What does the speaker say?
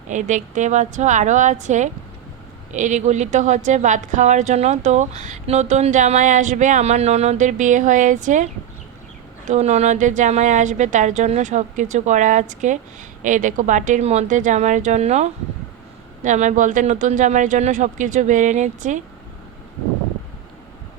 এই দেখতে পাচ্ছ আরও আছে। এইগুলি তো হচ্ছে ভাত খাওয়ার জন্য। তো নতুন জামাই আসবে, আমার ননদের বিয়ে হয়েছে, তো ননদের জামাই আসবে, তার জন্য সব কিছু করা আজকে। এই দেখো বাটির মধ্যে জামাইয়ের জন্য, জামাই বলতে নতুন জামাইয়ের জন্য সব কিছু বেড়ে নিচ্ছি।